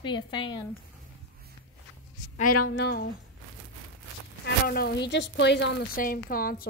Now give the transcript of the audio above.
Be a fan. I don't know. He just plays on the same console.